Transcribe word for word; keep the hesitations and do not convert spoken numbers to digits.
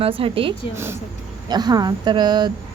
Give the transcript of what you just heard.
साठी. हां, तर.